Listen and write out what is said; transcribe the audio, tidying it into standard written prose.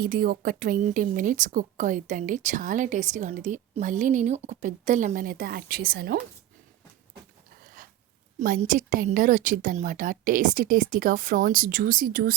ఇది ఒక 20 minutes cook అయిద్దండి. చాలా టేస్టీగా ఉండేది. మళ్ళీ నేను ఒక పెద్ద లెమన్ అయితే యాడ్ చేశాను. మంచి టెండర్ వచ్చిద్ది అనమాట. టేస్టీ టేస్టీగా ప్రాన్స్ జ్యూసీ.